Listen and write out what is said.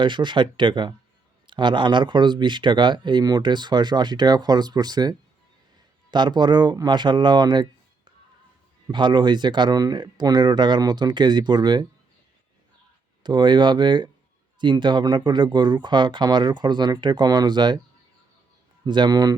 660 টাকা, আর আনার খরচ 20 টাকা, এই মোটে 680 টাকা খরচ পড়ছে। তারপরেও মাশাল্লাহ অনেক ভালো হয়েছে, কারণ 15 টাকার মতন কেজি পড়বে। তো এইভাবে চিন্তা ভাবনা করলে গরুর খামারের খরচ অনেকটাই কমানো যায়। যেমন।